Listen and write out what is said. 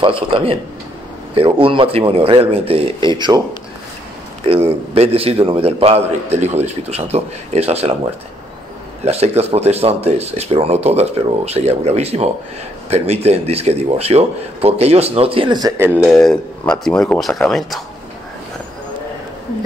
Falso también. Pero un matrimonio realmente hecho, bendecido en nombre del Padre, del Hijo y del Espíritu Santo, es hacia la muerte. Las sectas protestantes, espero no todas, pero sería gravísimo, permiten disque divorcio, porque ellos no tienen el matrimonio como sacramento.